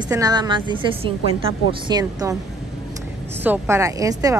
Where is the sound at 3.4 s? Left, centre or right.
Centre.